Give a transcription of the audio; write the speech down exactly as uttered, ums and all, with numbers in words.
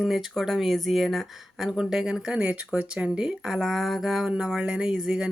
నేర్చుకోవడం ఈజీయేనా అనుకుంటే కనుక నేర్చుకోవచ్చండి. అలాగా ఉన్న వాళ్ళైనా ఈజీగా.